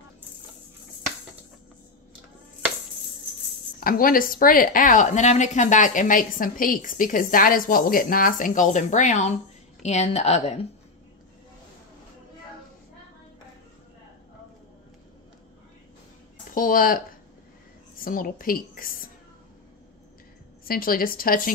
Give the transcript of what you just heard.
I'm going to spread it out, and then I'm going to come back and make some peaks because that is what will get nice and golden brown in the oven. Pull up some little peaks. Essentially just touching.